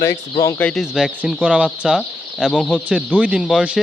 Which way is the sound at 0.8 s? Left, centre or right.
Centre.